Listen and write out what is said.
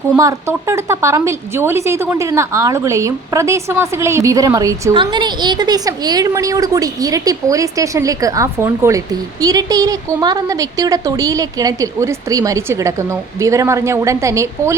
കുമാർ തൊട്ടടുത്ത പറമ്പിൽ ജോലി ചെയ്തുകൊണ്ടിരുന്ന ആളുകളെയും പ്രദേശവാസികളെയും വിവരമറിയിച്ചു. അങ്ങനെ ഏകദേശം 7 മണിയോടുകൂടി ഇരിട്ടി പോലീസ് സ്റ്റേഷനിലേക്ക് ആ ഫോൺ കോൾ എത്തി. ഇരിട്ടിയിലെ കുമാർ എന്ന വ്യക്തിയുടെ തൊടിയിലെ കിണറ്റിൽ ഒരു സ്ത്രീ മരിച്ചു കിടക്കുന്നു. വിവരമറിഞ്ഞ ഉടൻ തന്നെ പോലീസ്